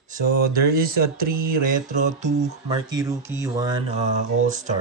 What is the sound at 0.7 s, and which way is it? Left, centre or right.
Speech, right.